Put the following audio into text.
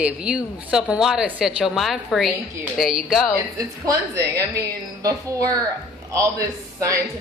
If you soap and water, set your mind free. Thank you. There you go. It's cleansing. I mean, before all this scientific